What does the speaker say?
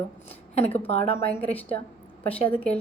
എനിക്ക് പാടാൻ ഭയങ്കര ഇഷ്ടമാണ്. പക്ഷേ അത്.